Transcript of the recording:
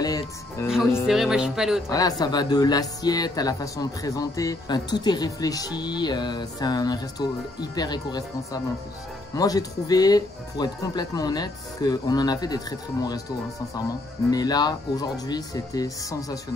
Ah oui, c'est vrai, moi je suis pas allée aux toilettes. Voilà, ça va de l'assiette à la façon de présenter. Enfin, tout est réfléchi. C'est un resto hyper éco-responsable en plus. Moi, j'ai trouvé, pour être complètement honnête, qu'on en a fait des très très bons restos, hein, sincèrement. Mais là, aujourd'hui, c'était sensationnel.